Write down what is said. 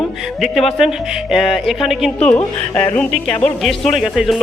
দেখতে পাচ্ছেন এখানে কিন্তু রুমটি কেবল গেস্ট চলে গেছে, এই জন্য।